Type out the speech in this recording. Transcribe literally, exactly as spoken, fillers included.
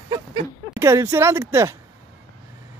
كريم سير عندك طيح.